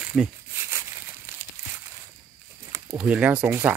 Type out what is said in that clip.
นี่ โอ้ เห็นแล้วสงสาร